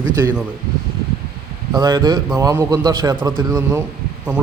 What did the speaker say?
ചെയ്യുന്നത്. അതായത് നവാമുകുന്ദ ക്ഷേത്രത്തിൽ നിന്നും നമ്മൾ